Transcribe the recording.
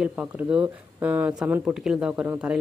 பார்க்குறதோ சமன் போட்டு கீழே தான் உட்காருவாங்க, தரையில்.